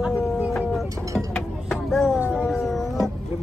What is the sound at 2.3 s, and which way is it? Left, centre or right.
Howl, centre.